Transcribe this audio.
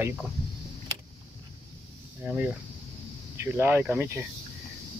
Cayuco. Miren, amigos, chulada de camiche.